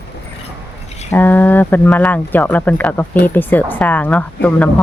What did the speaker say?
เพิ่นมาล้างจอกแล้วเพิ่นก็เอากาแฟไปเสิร์ฟสร้างเนาะต้มน้ำ